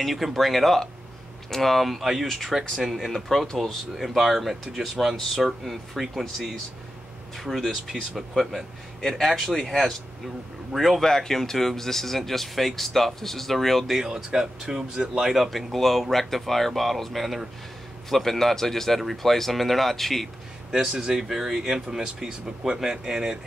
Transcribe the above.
And you can bring it up. I use tricks in the Pro Tools environment to just run certain frequencies through this piece of equipment. It actually has real vacuum tubes. This isn't just fake stuff. This is the real deal. It's got tubes that light up and glow, rectifier bottles, man. They're flipping nuts. I just had to replace them, and they're not cheap. This is a very infamous piece of equipment, and it